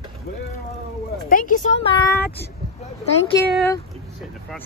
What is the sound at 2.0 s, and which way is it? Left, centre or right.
Speech, centre.